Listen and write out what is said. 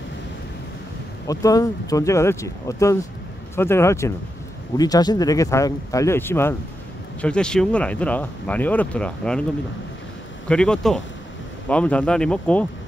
어떤 존재가 될지, 어떤 선택을 할지는 우리 자신들에게 달려있지만 절대 쉬운 건 아니더라. 많이 어렵더라 라는 겁니다. 그리고 또 마음을 단단히 먹고.